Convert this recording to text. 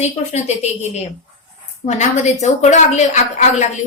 श्रीकृष्ण तेथे गेले. वनामध्ये चौकडं आग लागली.